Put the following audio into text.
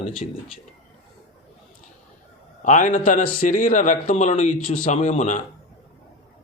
చిందించారు. ఆయన తన శరీర రక్తములను ఇచ్చు సమయమున.